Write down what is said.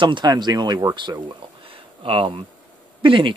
Sometimes they only work so well. But in any